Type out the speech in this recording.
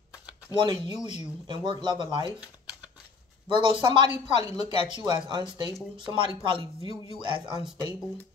Want to use you in work, love, or life. Virgo, somebody probably look at you as unstable. Somebody probably view you as unstable.